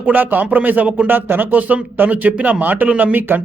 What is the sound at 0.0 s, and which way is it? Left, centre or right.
A man's voice, right.